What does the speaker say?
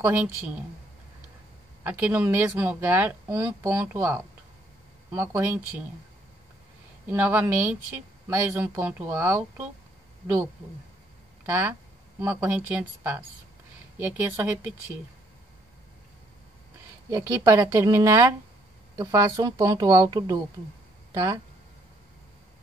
Correntinha. Aqui no mesmo lugar, um ponto alto, uma correntinha. E novamente, mais um ponto alto duplo, tá? Uma correntinha de espaço. E aqui é só repetir. E aqui, para terminar, eu faço um ponto alto duplo, tá?